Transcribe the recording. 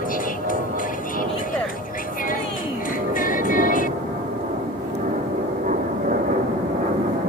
Вітер зник.